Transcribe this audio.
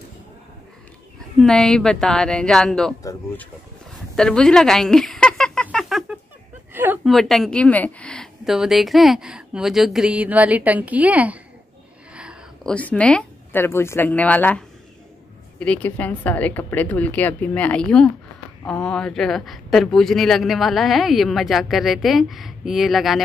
नहीं बता रहे हैं, जान दो। तरबूज का तरबूज लगाएंगे वो टंकी में। तो वो देख रहे हैं, वो जो ग्रीन वाली टंकी है उसमें तरबूज लगने वाला है। ये देखिए फ्रेंड्स, सारे कपड़े धुल के अभी मैं आई हूँ और तरबूज नहीं लगने वाला है, ये मजाक कर रहे थे, ये लगाने।